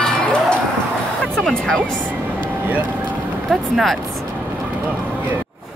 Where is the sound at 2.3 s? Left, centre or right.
Right.